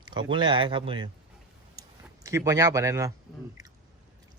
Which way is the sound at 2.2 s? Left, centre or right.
Centre.